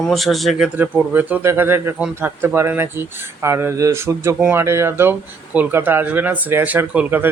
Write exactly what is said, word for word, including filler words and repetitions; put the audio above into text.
সমস্যা সেক্ষেত্রে পড়বে। তো দেখা যাক এখন থাকতে পারে নাকি। আর সূর্যকুমার যাদব কলকাতা আসবে না, শ্রেয়াস আয়ার কলকাতা।